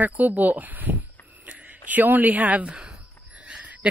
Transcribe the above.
Her kubo, she only have the